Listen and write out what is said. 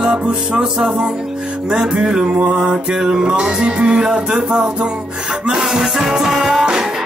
La bouche au savon, mais bulle-moi quelle mandibule de pardon. Ma bouche à toi.